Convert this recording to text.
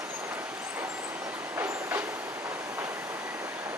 (no speech)